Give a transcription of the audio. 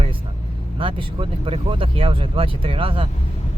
Корисно. На пішохідних переходах я вже 2 чи 3 рази.